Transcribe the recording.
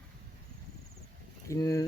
กิน